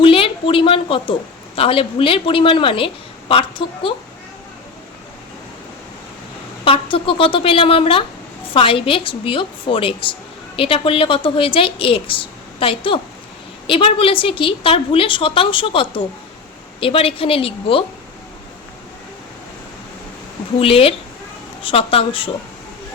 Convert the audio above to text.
ভুলের পরিমাণ কত? তাহলে ভুলের পরিমাণ মানে পার্থক্য। পার্থক্য কত পেলাম আমরা? 5x বিয়োগ 4x। এটা করলে কত হয়ে যায়? এক্স, তাই তো? এবার বলেছে কি, তার ভুলের শতাংশ কত? এবার এখানে লিখব ভুলের শতাংশ।